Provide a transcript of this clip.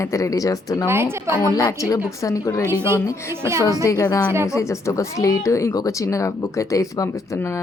అయితే రెడీ చేస్తున్నాము. ఓన్లీ యాక్చువల్గా బుక్స్ అన్ని కూడా రెడీగా ఉన్నాయి. But first day కదా అనేసి జస్ట్ ఒక స్లేట్, ఇంకొక చిన్న రఫ్ బుక్ అయితే వేసి పంపిస్తున్నాను.